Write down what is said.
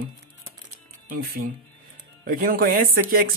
Enfim. Pra quem não conhece, isso aqui é.